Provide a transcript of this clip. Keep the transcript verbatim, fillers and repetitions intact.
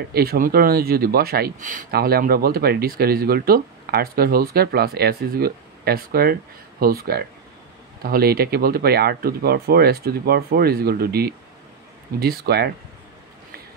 এই সমীকরণে যদি বসাই তাহলে আমরা বলতে পারি D square is equal to R square whole square plus S is S square whole square. তাহলে এটাকে বলতে পারি R to the power four S to the power four is equal to D D square.